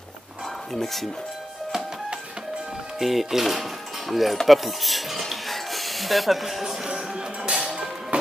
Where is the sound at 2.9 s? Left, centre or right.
Centre; by 7.3 s right.